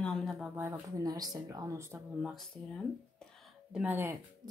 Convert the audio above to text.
Aminə Babayeva, bu günlər sizə bir anonsda bulunmaq istəyirəm. Deməli,